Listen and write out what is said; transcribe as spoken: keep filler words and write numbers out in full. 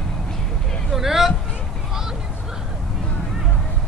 Go now.